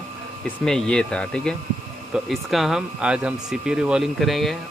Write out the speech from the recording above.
इसमें ये था, ठीक है। तो इसका हम आज हम CPU reballing करेंगे।